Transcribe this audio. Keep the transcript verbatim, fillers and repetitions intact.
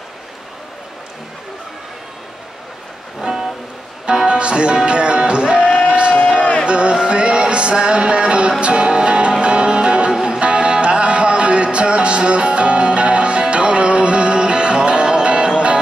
Still can't believe some of the things I never told. I hardly touch the phone, I don't know who to call.